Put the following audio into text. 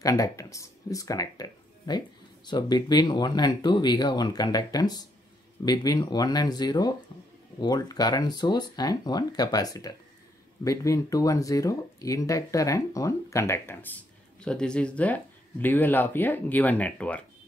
Conductance is connected, right? So between 1 and 2 we have one conductance, between 1 and 0 volt current source and one capacitor, between 2 and 0 inductor and one conductance. So this is the dual of a given network.